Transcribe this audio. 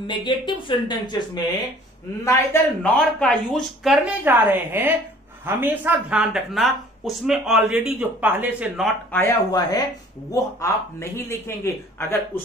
Negative sentences में neither nor का use करने जा रहे हैं, हमेशा ध्यान रखना उसमें ऑलरेडी जो पहले से नॉट आया हुआ है वो आप नहीं लिखेंगे। अगर उस